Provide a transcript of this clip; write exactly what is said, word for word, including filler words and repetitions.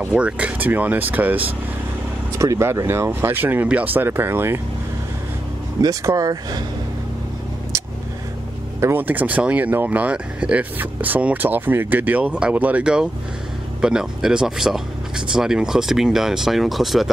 Work, to be honest, because it's pretty bad right now. I shouldn't even be outside apparently. This car, everyone thinks I'm selling it. No, I'm not. If someone were to offer me a good deal, I would let it go. But no, it is not for sale, because it's not even close to being done. It's not even close to a